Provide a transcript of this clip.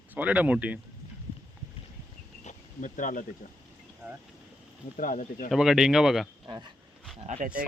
Solid आहे मोठी. मित्र आला त्याच्या, मित्र आला त्याच्या. हे बघा, डेंगा बघा. हा, त्याच्या.